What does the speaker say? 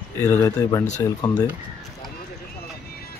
ఈరోజు అయితే ఈ బండి సేల్కుంది.